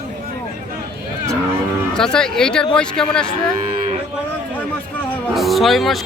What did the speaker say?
চাচা, এইটার বয়স কেমন আসবে? 6 মাস।